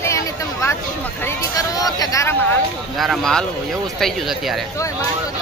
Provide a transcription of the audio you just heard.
એની તમે વાત ખરીદી કરો કે ગારામાં હાલવું? ગારામાં હાલવું એવું જ થઈ ગયું છે અત્યારે. તોય માણસો.